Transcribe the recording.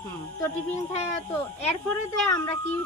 তো টিফিন খাইয়া তো এরপরে দিয়ে আমরা কি।